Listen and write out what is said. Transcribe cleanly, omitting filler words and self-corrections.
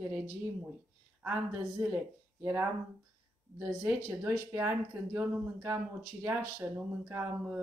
Regimuri, ani de zile. Eram de 10-12 ani când eu nu mâncam o cireașă, nu mâncam.